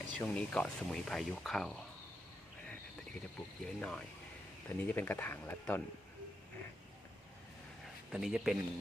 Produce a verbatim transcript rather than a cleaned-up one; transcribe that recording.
ช่วงนี้เกาะสมุยพายุเข้า ตัวนี้ก็จะปลูกเยอะหน่อย ตัวนี้จะเป็นกระถางละต้น ตัวนี้จะเป็น